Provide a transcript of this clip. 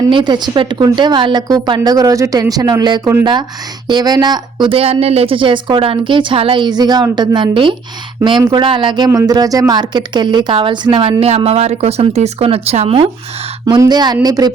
అన్నీ తెచ్చిపెట్టుకుంటే వాళ్ళకు పండుగ రోజు టెన్షన్ లేకుండా ఏవైనా ఉదయాన్నే లేచి చేసుకోవడానికి చాలా ఈజీగా ఉంటుందండి. మేము కూడా అలాగే ముందు రోజే మార్కెట్కి వెళ్ళి కావాల్సినవన్నీ అమ్మవారి కోసం తీసుకొని వచ్చాము. ముందే అన్నీ.